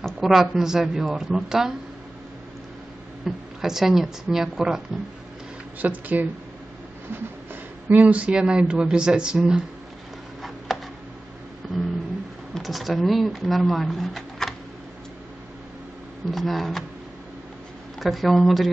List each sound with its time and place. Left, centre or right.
0.0 s speech: centre
3.3 s speech: centre
5.8 s speech: right
7.9 s speech: right
12.5 s speech: centre
16.3 s speech: centre
17.9 s speech: centre